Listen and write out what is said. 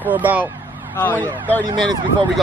For about 20, 30 minutes before we go.